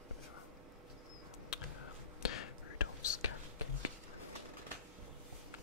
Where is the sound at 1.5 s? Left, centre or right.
Left.